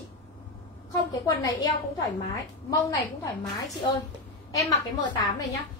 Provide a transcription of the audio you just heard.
Không, cái quần này eo cũng thoải mái, mông này cũng thoải mái chị ơi. Em mặc cái M8 này nhá.